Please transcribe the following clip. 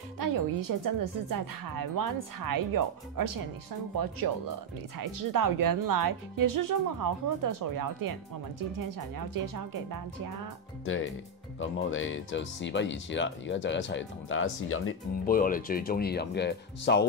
但有一些真的是在台灣才有，而且你生活久了，你才知道原來也是這麼好喝的手搖店。我們今天想要介紹給大家。對，咁我哋就事不宜遲啦，而家就一齊同大家試飲呢五杯我哋最中意飲嘅手。